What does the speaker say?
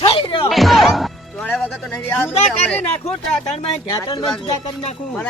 થઈ રહ્યો. જોડે વગર તો નહીં જુદા કરી નાખું, ટાટણમાં ઢેચણમાં જુદા કરી નાખું. મને.